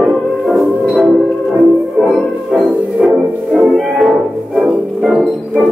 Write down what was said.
(no speech)